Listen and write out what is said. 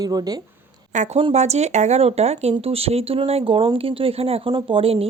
রোডে। এখন বাজে 11টা, কিন্তু সেই তুলনায় গরম কিন্তু এখানে এখনও পড়েনি।